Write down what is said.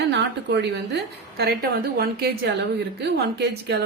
நாட்டுக்கோழி வந்து கரெக்டாக வந்து 1 kg அளவு இருக்கு. 1 kg அளவு.